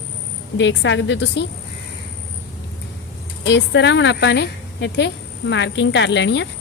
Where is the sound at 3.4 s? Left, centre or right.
Left.